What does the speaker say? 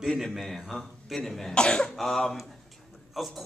Beenie Man, huh? Beenie Man. Of course.